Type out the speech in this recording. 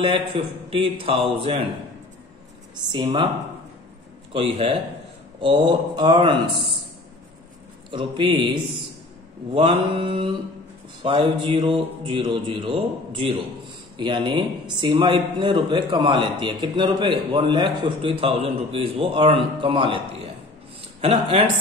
1,50,000 सीमा कोई है और अर्न्स ₹150000, यानी सीमा इतने रुपए कमा लेती है। कितने रुपए? 1,50,000 रुपीज वो अर्न कमा लेती है, है ना। एंड।